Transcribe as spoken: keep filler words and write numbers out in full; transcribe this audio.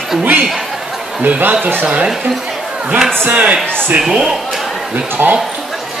Oui. Le vingt-cinq. vingt-cinq, c'est bon. Le trente.